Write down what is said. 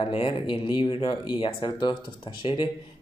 Leer el libro y hacer todos estos talleres.